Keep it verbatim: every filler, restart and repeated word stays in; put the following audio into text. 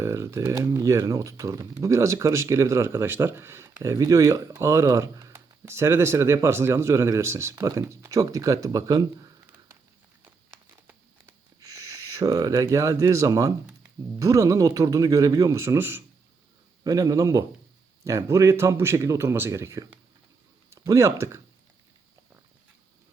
Yerine oturtturdum. Bu birazcık karışık gelebilir arkadaşlar. E, videoyu ağır ağır seyrede seyrede yaparsanız yalnız öğrenebilirsiniz. Bakın, çok dikkatli bakın. Şöyle geldiği zaman buranın oturduğunu görebiliyor musunuz? Önemli olan bu. Yani burayı tam bu şekilde oturması gerekiyor. Bunu yaptık.